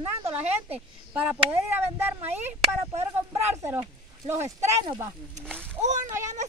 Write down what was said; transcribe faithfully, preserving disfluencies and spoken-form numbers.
La gente para poder ir a vender maíz, para poder comprárselo, los estrenos, va. Uno ya no.